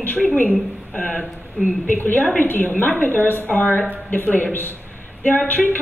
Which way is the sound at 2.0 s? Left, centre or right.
Left.